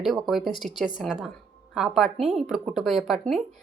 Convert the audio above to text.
ఒకవైపున స్టిచ్ చేసాం కదా, ఆ పార్ట్ని ఇప్పుడు కుట్టబోయే పార్ట్ని.